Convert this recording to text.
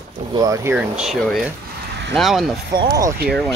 We'll go out here and show you. Now in the fall here, when